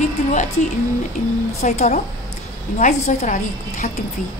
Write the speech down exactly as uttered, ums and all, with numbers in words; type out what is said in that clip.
دلوقتي ان ان سيطرة، انه عايز يسيطر عليك ويتحكم فيك.